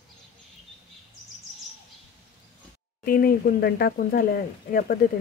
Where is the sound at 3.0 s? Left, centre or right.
Left.